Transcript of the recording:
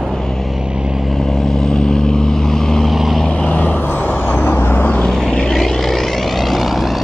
(no speech)